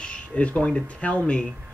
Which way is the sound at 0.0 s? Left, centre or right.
Centre.